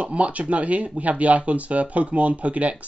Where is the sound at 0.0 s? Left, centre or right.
Right.